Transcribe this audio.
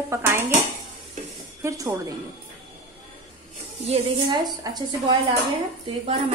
पकाएंगे, फिर छोड़ देंगे। ये देखिए गाइस, अच्छे से बॉयल आ गया है। तो एक बार हम